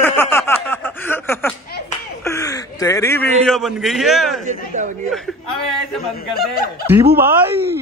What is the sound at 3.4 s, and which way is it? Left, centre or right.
Speech, centre.